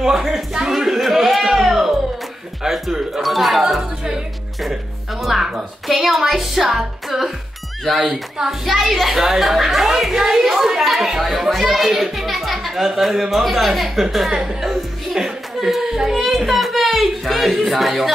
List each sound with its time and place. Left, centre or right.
0.0 s a sound: centre
2.6 s music: centre
3.2 s speech: centre
5.2 s a child's voice: centre
14.3 s speech: centre
14.6 s chuckle: centre
15.7 s a child's voice: centre